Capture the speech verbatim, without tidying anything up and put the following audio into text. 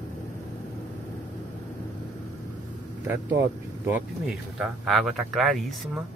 Tá top, top mesmo, tá? A água tá claríssima.